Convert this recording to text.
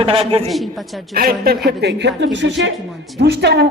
টাকা কেজি। আরেকটা শিল্পাচার্য জয়নুল আবেদিন ক্ষেত্রে ক্ষেত্র বিশেষে পার্কে বৈশাখী মঞ্চে। দুষ্টা।